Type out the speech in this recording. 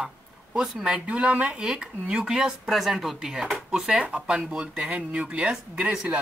उस मेड्यूला में एक न्यूक्लियस प्रेजेंट होती है, उसे अपन बोलते हैं न्यूक्लियस ग्रेसिलिस।